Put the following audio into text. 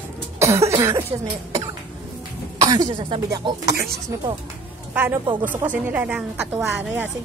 Excuse me. Sasabi ako. Excuse me po. Paano po? Gusto kasi nila ng katuwa. Ano yan?